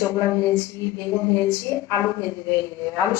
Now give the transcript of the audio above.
চোকলা ভেজেছি, বেগুন ভেজেছি, আলু ভেজে, আলু।